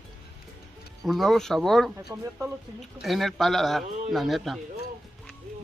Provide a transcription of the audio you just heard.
Un nuevo sabor en el paladar, la neta.